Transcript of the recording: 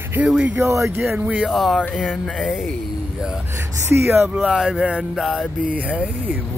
Here we go again. We are in a sea of life and I behave.